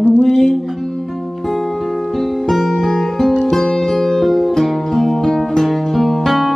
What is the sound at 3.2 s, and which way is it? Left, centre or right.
Music, right.